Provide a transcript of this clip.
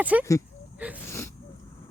আছে।